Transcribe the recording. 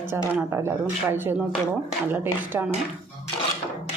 അച്ചാറാണ് കേട്ടോ. എല്ലാവരും ട്രൈ ചെയ്ത് നോക്കിയോളൂ, നല്ല ടേസ്റ്റാണ്.